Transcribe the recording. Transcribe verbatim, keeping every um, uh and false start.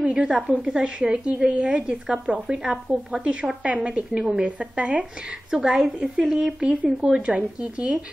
Videos आप लोगों के साथ शेयर की गई है जिसका प्रॉफिट आपको बहुत ही शॉर्ट टाइम में देखने को मिल सकता है। सो गाइज, इसीलिए प्लीज़ इनको ज्वाइन कीजिए।